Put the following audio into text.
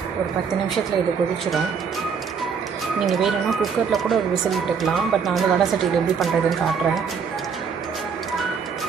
ஒரு 10 நிமிஷத்தில் இது கொதிச்சிடும். நீங்கள் வேணும்னா குக்கரில் கூட ஒரு விசில் விட்டுக்கலாம். பட் நான் வந்து வடை சட்டியில் எப்படி பண்ணுறதுன்னு காட்டுறேன்.